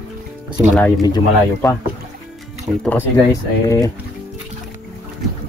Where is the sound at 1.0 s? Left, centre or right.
Centre.